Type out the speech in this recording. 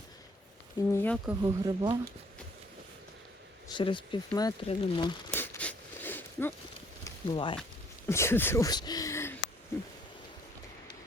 І ніякого гриба через пів метра нема. Ну, буває. Що зробиш?